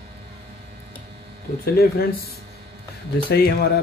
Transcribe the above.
तो चलिए फ्रेंड्स, जैसे ही हमारा